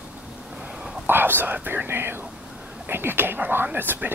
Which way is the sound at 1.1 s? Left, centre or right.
Right.